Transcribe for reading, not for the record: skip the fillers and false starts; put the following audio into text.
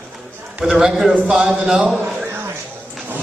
With a record of 5-0.